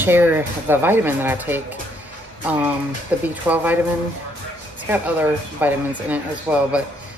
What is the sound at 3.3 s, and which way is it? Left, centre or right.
Speech, centre.